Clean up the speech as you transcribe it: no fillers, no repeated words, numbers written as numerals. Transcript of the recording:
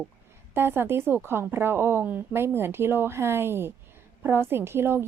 แต่สันติสุขของพระองค์ไม่เหมือนที่โลกให้ เพราะสิ่งที่โลก